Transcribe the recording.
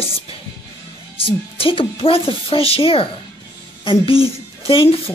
Just take a breath of fresh air and be thankful.